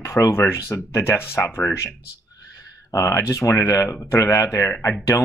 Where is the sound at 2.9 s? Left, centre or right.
Left.